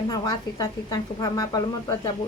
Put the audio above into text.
Gandhabbā asitaṃ Subrahmā paramatto ca